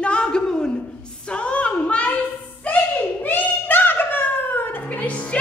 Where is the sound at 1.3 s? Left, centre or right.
Left.